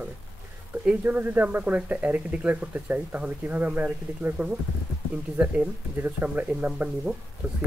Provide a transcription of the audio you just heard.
তো এই জন্য যদি আমরা কোনো একটা অ্যারেকে ডিক্লেয়ার করতে চাই, তাহলে কিভাবে আমরা অ্যারেকে ডিক্লেয়ার করব? ইন্টিজার এন, যেটা হচ্ছে আমরা এন নাম্বার নিব। তো সি।